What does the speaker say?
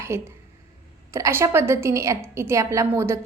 आहेत. तर अशा पद्धतीने इथे आपला मोदक.